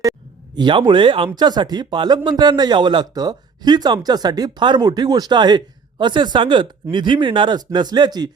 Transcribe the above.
यामुळे आमच्यासाठी पालकमंत्र्यांना यावं लागतं, हीच आमच्यासाठी फार मोठी गोष्ट आहे, असे सांगत निधी मिळणार नसल्याची.